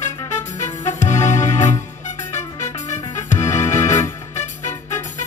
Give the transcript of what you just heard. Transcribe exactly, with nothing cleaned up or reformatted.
(no speech)